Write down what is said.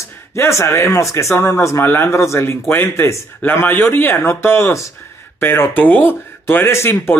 Ya sabemos que son unos malandros delincuentes, la mayoría, no todos. Pero tú eres impoluto.